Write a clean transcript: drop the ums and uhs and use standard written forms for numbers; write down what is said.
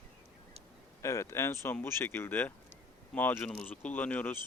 Evet, en son bu şekilde macunumuzu kullanıyoruz.